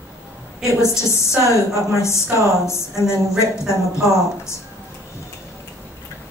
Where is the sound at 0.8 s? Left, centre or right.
Left.